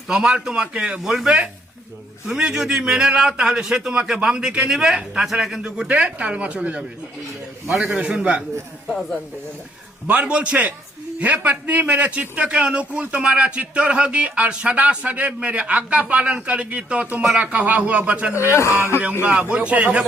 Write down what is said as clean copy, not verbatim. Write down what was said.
তোমার তোমাকে বলবে, তুমি যদি মেনে নাও তাহলে সে তোমাকে বাম দিকে নিবে, তাছাড়া কিন্তু গুটে তালমা চলে যাবে। ভালো করে শুনবা। বর বলছে, हे पत्नी, मेरे चित्त के अनुकूल तुम्हारा चित्त रहेगी और सदा सदैव मेरे आज्ञा पालन करेगी तो तुम्हारा कहा हुआ वचन मैं मान लूंगा। বলছে, হে।